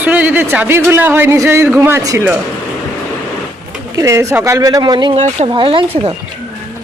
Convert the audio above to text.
সুরজিতের চাবি খোলা হয়নি, সুরজিৎ ঘুমাচ্ছিল। কিরে, সকালবেলা মর্নিং ওয়াকটা ভালো লাগছে তো?